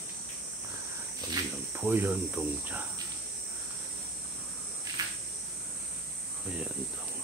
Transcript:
여기는 보현동자. 보현동.